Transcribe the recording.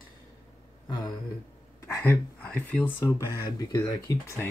I feel so bad because I keep saying.